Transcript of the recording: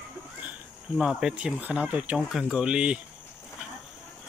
Nó bé thêm khả năng tôi trong cần gọi li.